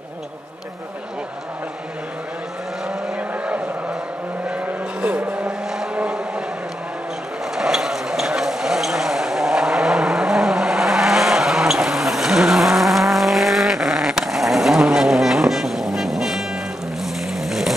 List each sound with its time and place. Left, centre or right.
3.2 s vehicle: right
7.5 s vehicle: centre
17.0 s a sound: centre